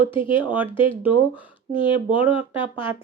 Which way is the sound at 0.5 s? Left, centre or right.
Centre.